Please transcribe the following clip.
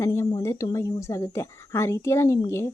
ನನಗೆ ಮುಂದೆ ತುಂಬ ಯೂಸ್ ಆಗುತ್ತೆ. ಆ ರೀತಿಯೆಲ್ಲ ನಿಮಗೆ.